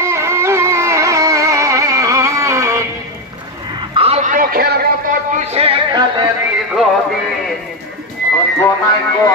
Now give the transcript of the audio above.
আর চোখের মতো চুষে খেলে দীর্ঘদিন শুনবো নাই।